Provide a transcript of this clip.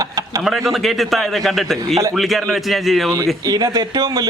നമ്മുടെയൊക്കെ ഒന്ന് കയറ്റിത്താ ഇത് കണ്ടിട്ട് ഈ പുള്ളിക്കാരനെ വെച്ച് ഞാൻ ചെയ്യാം ഒന്ന്. ഇതിനകത്ത് ഏറ്റവും വലിയ.